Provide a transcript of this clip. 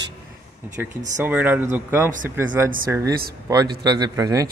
A gente aqui de São Bernardo do Campo, se precisar de serviço, pode trazer pra gente.